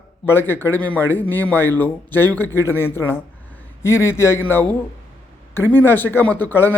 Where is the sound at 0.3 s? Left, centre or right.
Left.